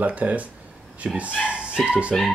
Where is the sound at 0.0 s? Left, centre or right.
Right.